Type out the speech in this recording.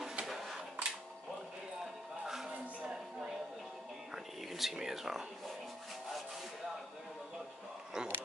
You can see me as well.